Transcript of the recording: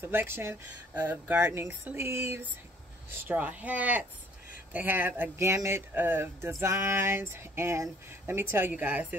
Selection of gardening sleeves, straw hats. They have a gamut of designs, and let me tell you guys,